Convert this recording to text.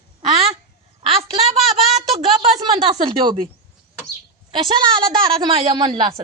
आ असला बाबा तू गप बस म्हणत असेल देव बी. कशाला आला दारात माझ्या म्हणलं असेल.